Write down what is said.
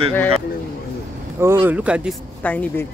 Oh, look at this tiny baby.